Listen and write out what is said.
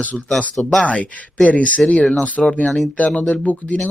Sul tasto buy per inserire il nostro ordine all'interno del book di negozio.